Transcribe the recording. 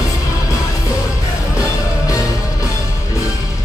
It's my life forever.